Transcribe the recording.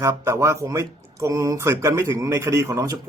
ครับ แต่ว่าคงสืบกันไม่ถึงในคดีของน้องชม